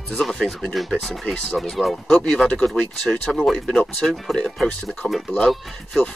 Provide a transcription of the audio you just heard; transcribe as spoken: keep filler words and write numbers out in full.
There's other things I've been doing bits and pieces on as well. Hope you've had a good week too. Tell me what you've been up to. Put it in a post in the comment below. Feel free.